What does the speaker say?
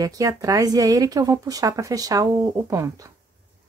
Aqui atrás, e é ele que eu vou puxar pra fechar o ponto.